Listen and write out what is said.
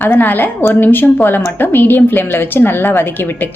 அதனால் ஒரு நிமிஷம் போல் மட்டும் மீடியம் ஃப்ளேமில் வச்சு நல்லா வதக்கி விட்டுக்கலாம்.